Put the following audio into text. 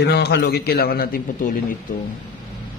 Mga kalugit, kailangan natin putulin ito.